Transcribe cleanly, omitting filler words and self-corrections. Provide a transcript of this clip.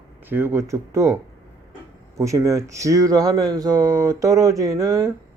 주유구 쪽도 보시면 주유를 하면서 떨어지는